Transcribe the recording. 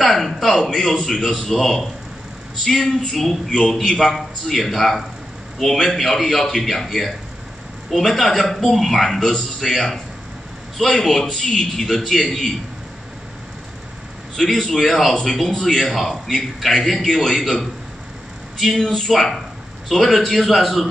但到没有水的时候，新竹有地方支援它，我们苗栗要停2天。我们大家不满的是这样子，所以我具体的建议，水利署也好，水公司也好，你改天给我一个精算，所谓的精算是。